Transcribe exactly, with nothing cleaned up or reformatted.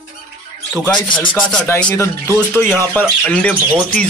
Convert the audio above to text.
तो गाइस हल्का सा हटाएंगे तो दोस्तों यहाँ पर अंडे बहुत ही।